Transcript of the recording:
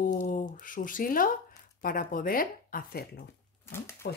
sus hilos para poder hacerlo. Pues